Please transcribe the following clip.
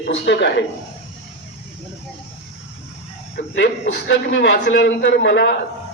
पुस्तक आहे, तर ते पुस्तक मी वाचल्यानंतर मला